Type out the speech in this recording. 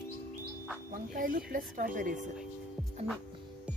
వంకాయలు plus strawberries అన్నీ.